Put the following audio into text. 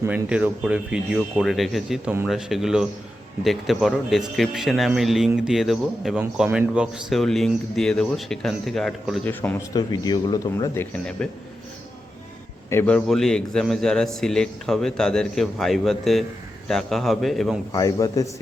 মেন্টের ওপরে ভিডিও করে রেখেছি, তোমরা সেগুলো দেখতে পারো। ডেসক্রিপশানে আমি লিঙ্ক দিয়ে দেবো এবং কমেন্ট বক্সেও লিঙ্ক দিয়ে দেবো, সেখান থেকে আর্ট কলেজের সমস্ত ভিডিওগুলো তোমরা দেখে নেবে। এবার বলি, এক্সামে যারা সিলেক্ট হবে তাদেরকে ভাইভাতে ডাকা হবে এবং ভাইভাতে।